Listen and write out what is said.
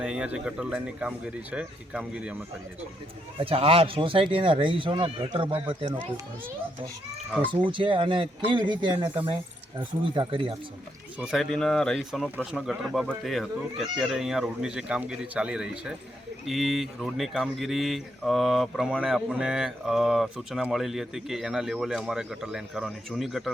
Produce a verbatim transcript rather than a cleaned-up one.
અહીંયા જે ગટર લાઇનની કામગીરી છે એ કામગીરી અમે કરીએ છીએ. અચ્છા, આ સોસાયટીના રહીશોનો ગટર બાબતેનો કોઈ પ્રશ્ન હતો તો શું છે અને કેવી રીતે એને તમે અ, સુવિધા કરી આપશો? સોસાયટીના રહીશોનો પ્રશ્ન ગટર બાબતે એ હતો કે અત્યારે અહીંયા રોડની જે કામગીરી ચાલી રહી છે એ રોડની કામગીરી અ, પ્રમાણે આપણને અ, સૂચના મળેલી હતી કે એના લેવલે અમારે ગટર લાઇન કરવાની. જૂની ગટર.